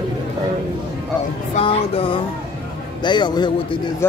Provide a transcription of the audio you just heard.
Oh, found them. They over here with the dessert.